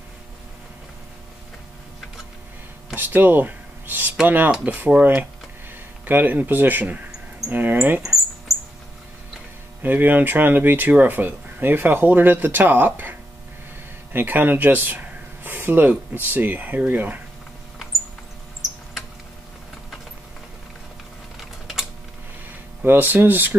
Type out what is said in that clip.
I still spun out before I got it in position. Alright. Maybe I'm trying to be too rough with it. Maybe if I hold it at the top and kind of just float. Let's see. Here we go. Well, as soon as the screw